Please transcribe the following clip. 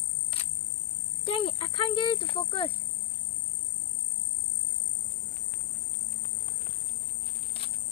Dang it, I can't get it to focus.